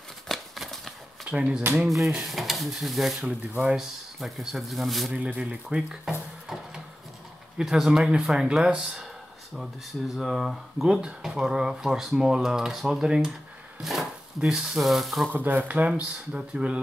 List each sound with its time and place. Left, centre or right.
0.3 s a sound: centre
1.2 s speech: centre
1.8 s speech: centre
5.4 s speech: centre
6.0 s a sound: centre
7.5 s speech: centre
9.6 s speech: centre
10.9 s speech: centre
15.3 s speech: right
16.3 s speech: centre